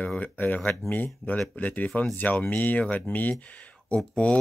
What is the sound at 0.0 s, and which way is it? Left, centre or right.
Speech, left.